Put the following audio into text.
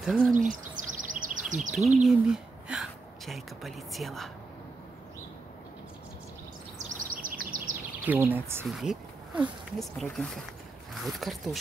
Цветами, петуниями. Чайка полетела. Пионы отцвели. О, смородинка. А вот картошка.